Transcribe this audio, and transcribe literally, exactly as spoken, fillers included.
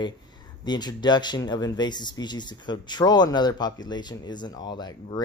The introduction of invasive species to control another population isn't all that great.